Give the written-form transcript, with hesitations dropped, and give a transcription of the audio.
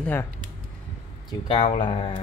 Ha. Chiều cao là.